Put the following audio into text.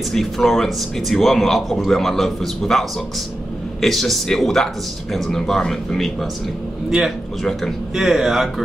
Italy, Florence, Pitti Uomo, I'll probably wear my loafers without socks. It's just, it all that just depends on the environment for me personally. Yeah. What do you reckon? Yeah, I agree.